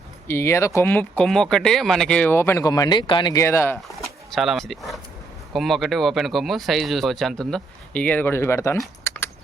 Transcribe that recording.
ఈ గేదె కొమ్ము ఒక్కటి మనకి ఓపెన్ కొమ్ము అండి, కానీ గేదె చాలా మంచిది. కొమ్ము ఒకటి ఓపెన్ కొమ్ము, సైజు చూసుకోవచ్చు ఎంత ఉందో. ఈ గేదె కూడా చూపెడతాను.